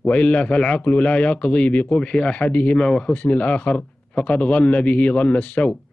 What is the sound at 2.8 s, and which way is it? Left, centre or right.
Speech, centre.